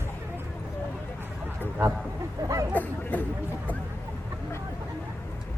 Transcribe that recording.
เชิญครับ